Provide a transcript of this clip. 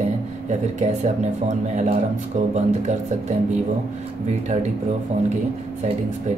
हैं या फिर कैसे अपने फ़ोन में अलार्म्स को बंद कर सकते हैं Vivo V30 Pro phone की सेटिंग्स पे।